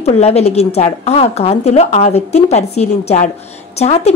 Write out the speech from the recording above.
పుల్ల వెలిగించాడు. ఆ కాంతిలో ఆ వ్యక్తిని పరిశీలించాడు. ఛాతి.